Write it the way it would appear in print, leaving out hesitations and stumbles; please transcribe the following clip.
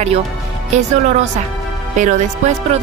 Es dolorosa, pero después produce.